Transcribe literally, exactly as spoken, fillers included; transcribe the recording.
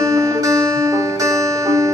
(no speech)